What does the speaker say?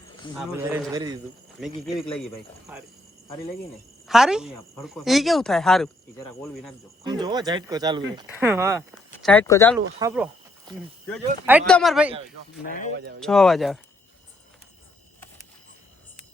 આ ભાઈ અરેન્જ કરી દીધું. મેગી કેવી લાગી ભાઈ? સારી લાગી ને? હારી. અહીંયા ભડકો. એ કેવું થાય હારું? એ જરાક ઓલવી નાખજો. જો ઝાટકો ચાલુ છે. હા, સાઈડ કો ચાલુ. સાંભળો, આજ તો અમાર ભાઈ જો અવાજ આવે.